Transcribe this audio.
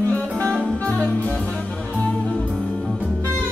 (no speech)